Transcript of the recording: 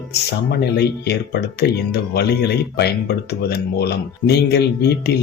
சமநிலை ஏற்படுத்த இந்த வழிகளை பயன்படுத்துவதன் மூலம் நீங்கள் வீட்டில்.